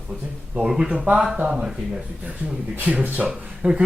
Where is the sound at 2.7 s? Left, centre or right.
Right.